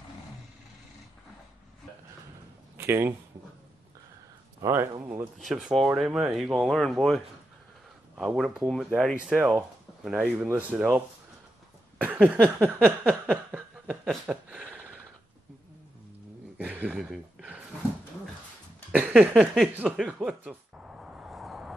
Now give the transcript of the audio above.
King. All right, I'm going to let the chips fall where they may. You going to learn, boy. I wouldn't pull daddy's tail. And I even enlisted help. He's like, what the